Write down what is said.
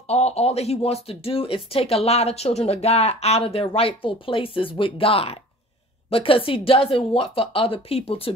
All that he wants to do is take a lot of children of God out of their rightful places with God, because he doesn't want for other people to